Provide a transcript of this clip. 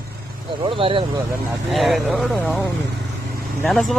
Road ಭಾರಿ ಅದ ಬಿಡು ಅದನ್ನ. ರೋಡು ನೆನಸು.